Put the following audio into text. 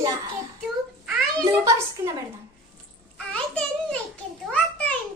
Bloopers కింద పెడదాం.